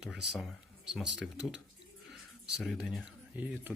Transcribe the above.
Те же саме змастив тут всередині і тут.